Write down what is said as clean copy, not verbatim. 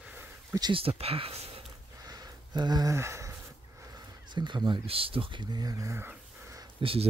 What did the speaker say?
Which is the path? I think I might be stuck in here now. This is